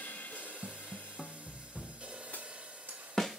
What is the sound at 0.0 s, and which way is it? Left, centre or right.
Music, left.